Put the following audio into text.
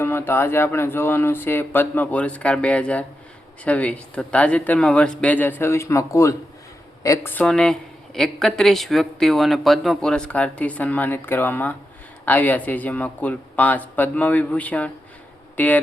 તો આજે આપણે જોવાનું છે પદ્મ પુરસ્કાર 2026. તો તાજેતરમાં વર્ષ 2026માં કુલ 131 વ્યક્તિઓને પદ્મ પુરસ્કારથી સન્માનિત કરવામાં આવ્યા છે, જેમાં કુલ 5 પદ્મવિભૂષણ, 13.